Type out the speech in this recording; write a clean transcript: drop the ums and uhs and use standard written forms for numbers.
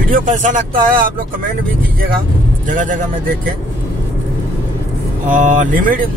Video कैसा लगता है आप लोग कमेंट भी कीजिएगा, जगह जगह में देखें। और लिमिट।